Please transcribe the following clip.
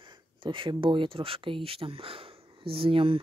To się boję troszkę iść tam z nią.